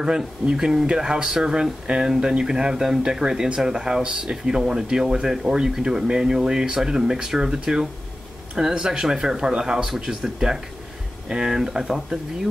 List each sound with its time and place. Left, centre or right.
0.0 s speech: centre